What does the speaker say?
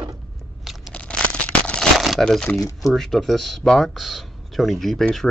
That is the first of this box. Tony G base.